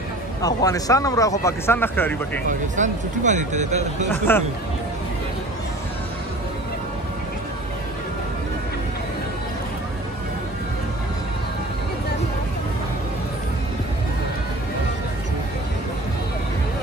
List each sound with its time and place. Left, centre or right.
0.4 s speech: centre
2.7 s speech: right
4.3 s speech: centre